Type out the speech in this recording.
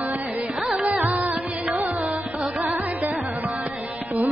अब आ मिलो।